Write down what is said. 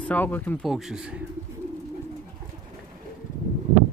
Saugokim paukščius.